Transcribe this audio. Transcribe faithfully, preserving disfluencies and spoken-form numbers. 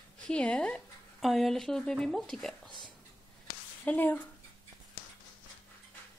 Here are your little baby Malty girls. Hello.